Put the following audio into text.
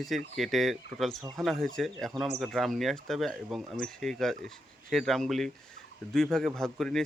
কেটে টোটাল 6খানা হয়েছে। এখন আমাকে ড্রাম নিয়ে আসতে হবে এবং আমি সেই ড্রামগুলি দুই ভাগে ভাগ করে নিয়েছি।